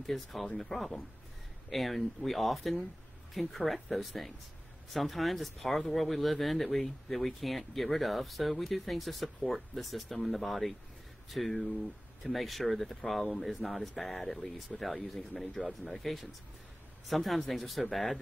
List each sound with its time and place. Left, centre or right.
0.0 s speech: centre
15.8 s speech: centre